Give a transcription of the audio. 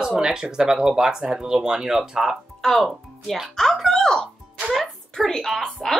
This one extra because I bought the whole box and I had the little one, you know, up top. Oh, yeah. Oh, cool. Well, that's pretty awesome.